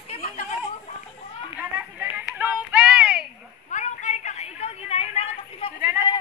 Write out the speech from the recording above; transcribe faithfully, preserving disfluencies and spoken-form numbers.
Tubig! Marong kay ka, ikaw ginayo na ako.